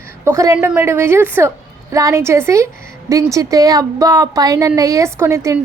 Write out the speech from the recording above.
ఒక 2-3 విజిల్స్ రానిచేసి దించితే అబ్బా పైన నెయ్యి వేసుకొని తింటే.